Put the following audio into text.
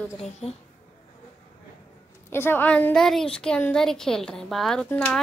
उधर की। ये सब अंदर ही, उसके अंदर ही खेल रहे हैं, बाहर उतना।